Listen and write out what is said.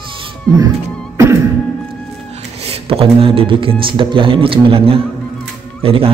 Pokoknya dibikin sedap ya ini cemilannya. Ini kan.